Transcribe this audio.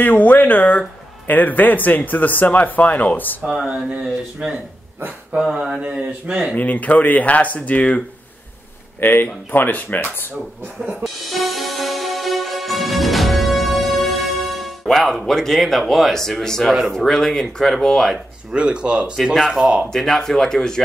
Winner and advancing to the semifinals. Punishment. Punishment. Meaning Cody has to do a punishment. Oh. Wow, what a game that was. It was thrilling, incredible. It's really close. Did not feel like it was